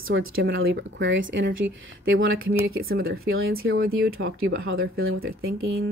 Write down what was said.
Swords, Gemini, Libra, Aquarius energy. They want to communicate some of their feelings here with you, talk to you about how they're feeling, what they're thinking.